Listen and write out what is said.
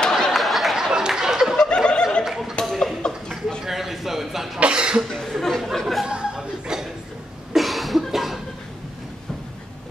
So we're supposed to plug it in? Apparently so, it's not charged.